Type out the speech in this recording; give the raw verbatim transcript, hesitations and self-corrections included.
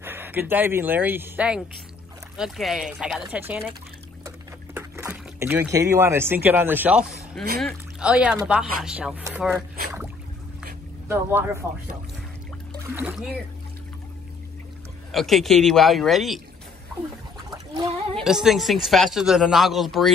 Good diving, Larry. Thanks. Okay, I got the Titanic. And you and Katie want to sink it on the shelf? Mm-hmm. Oh yeah, on the Baja shelf, or the waterfall shelf. Here. Okay, Katie, wow, you ready? Yeah. This thing sinks faster than a Noggles burrito.